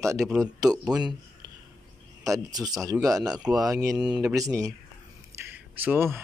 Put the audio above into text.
Tak ada penutup pun tak susah juga nak keluar angin daripada sini. So.